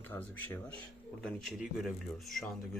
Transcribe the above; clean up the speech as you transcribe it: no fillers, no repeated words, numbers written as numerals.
Tarzı bir şey var. Buradan içeriği görebiliyoruz. Şu anda.